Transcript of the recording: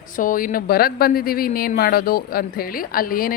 So ಇನ್ನು ಬರೋದು ಬಂದಿದ್ದೀವಿ, ಇನ್ನೇನು ಮಾಡೋದು ಅಂಥೇಳಿ ಅಲ್ಲಿ ಏನೇನು.